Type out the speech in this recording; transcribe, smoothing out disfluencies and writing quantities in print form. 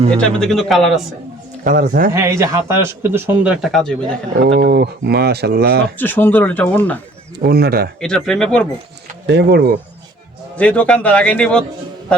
এটার মধ্যে কিন্তু কালার আছে। কালার আছে, হ্যাঁ। হ্যাঁ, এই যে হাতার কিন্তু সুন্দর একটা কাজ হবে দেখেন। ও মাশাআল্লাহ। সবচেয়ে সুন্দর হলো এটা ওড়না। ওড়নাটা। এটা প্রেমে পড়বো। প্রেমে পড়বো। যে দোকানদার আগে নিব। তার।